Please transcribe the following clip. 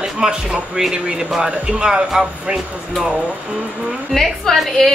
It mash him up really, really bad. Him all have wrinkles now. Next one.